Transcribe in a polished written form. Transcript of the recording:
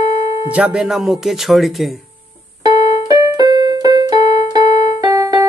जाबे ना मोके छोड़ के।